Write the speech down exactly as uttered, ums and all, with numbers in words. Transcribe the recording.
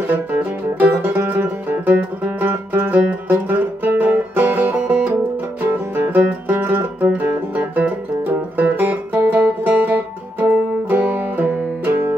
(no speech)